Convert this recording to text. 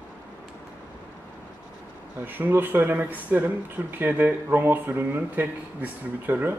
Şunu da söylemek isterim. Türkiye'de Romoss ürününün tek distribütörü.